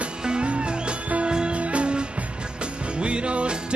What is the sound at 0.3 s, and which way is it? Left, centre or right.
Music, right.